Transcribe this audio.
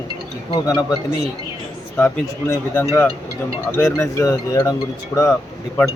ఇకో గణపతిని స్థాపించుకునే విధంగా కొంచెం అవేర్నెస్ చేయడం గురించి కూడా డిపార్ట్మెంట్.